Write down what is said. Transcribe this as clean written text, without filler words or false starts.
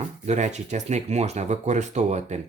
До речі, часник можна використовувати.